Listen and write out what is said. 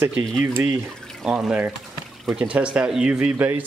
Stick a UV on there. We can test out UV baits.